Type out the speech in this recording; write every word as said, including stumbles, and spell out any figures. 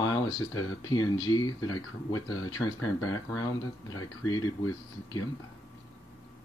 File is just a P N G that I with a transparent background that I created with GIMP.